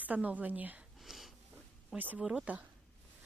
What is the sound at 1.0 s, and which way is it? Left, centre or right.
Wheeze, centre.